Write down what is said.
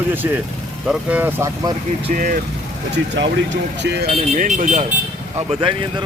જે છે, ધારો કે શાક માર્કેટ છે, પછી ચાવડી ચોક છે અને મેઇન બજાર, આ બધાની અંદર.